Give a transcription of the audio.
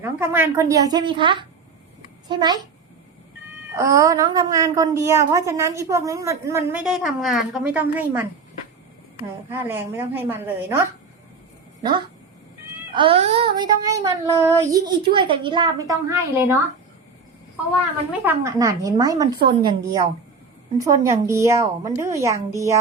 น้องทำงานคนเดียวใช่ไหมคะ ใช่ไหม เออ น้องทำงานคนเดียว เพราะฉะนั้นไอ้พวกนี้มันไม่ได้ทำงานก็ไม่ต้องให้มัน เออค่าแรงไม่ต้องให้มันเลยเนาะ เนาะ เออ ไม่ต้องให้มันเลย ยิ่งอีช่วยกับอีลาบไม่ต้องให้เลยเนาะ เพราะว่ามันไม่ทำงานนั่นเห็นไหมมันซนอย่างเดียว มันซนอย่างเดียว มันดื้ออย่างเดียว